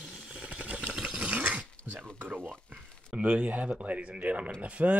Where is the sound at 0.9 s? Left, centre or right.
Centre.